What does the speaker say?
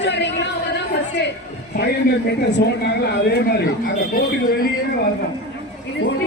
வர்றீங்களோ அவங்க தான் first. 500 metres ஓடினாங்களா, அதே மாதிரி அந்த கோட்டுக்கு வெளியே வரணும். இது.